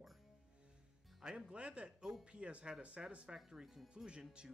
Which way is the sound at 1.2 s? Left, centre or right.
Right.